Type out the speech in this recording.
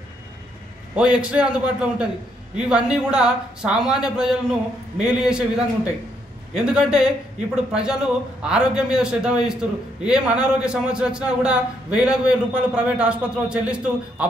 ఓ x ray అందుబాటులో ఉంటుంది. ఇవన్నీ కూడా సామాన్య ప్రజలను మేలు చేసే విధంగా ఉంటాయి. ఎందుకంటే ఇప్పుడు ప్రజలు ఆరోగ్యం మీద శ్రద్ధ వహిస్తారు. ఏం అనారోగ్య సమస్యలు వచ్చినా కూడా వేలకు వేల రూపాయలు ప్రైవేట్ ఆసుపత్రిలో చెల్లిస్తూ.